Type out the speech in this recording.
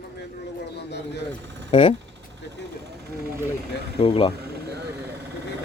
ഗൂഗിളാ?